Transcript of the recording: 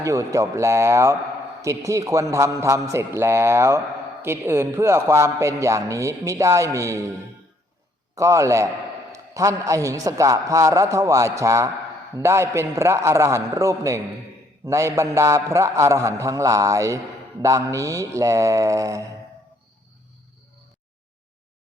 อยู่จบแล้ว กิจที่ควรทำทำเสร็จแล้ว กิจอื่นเพื่อความเป็นอย่างนี้มิได้มี ก็แหละ ท่านอหิงสกะภารทวาชะ ได้เป็นพระอรหันต์รูปหนึ่ง ในบรรดาพระอรหันต์ทั้งหลาย ดังนี้แล